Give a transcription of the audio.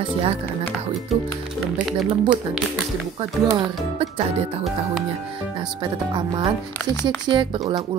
Ya, karena tahu itu lembek dan lembut, nanti pas dibuka duar, pecah deh tahu-tahunya. Nah, supaya tetap aman, shake shake shake berulang-ulang.